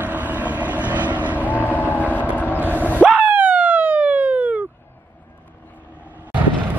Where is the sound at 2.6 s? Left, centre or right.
Right.